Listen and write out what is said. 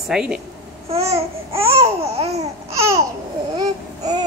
Exciting.